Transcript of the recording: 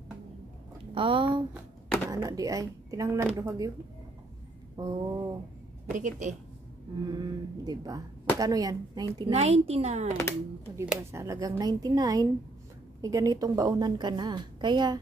Oh, ano di ay. Kinahanglan duha gyud. Oh, dikit eh. Di ba? Magkano yan? 99. 99. O, di ba? Sa halagang 99, may ganitong baunan ka na. Kaya,